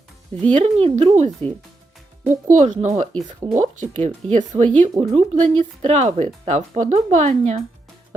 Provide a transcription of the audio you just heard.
Вірні друзі. У кожного із хлопчиків є свої улюблені страви та вподобання.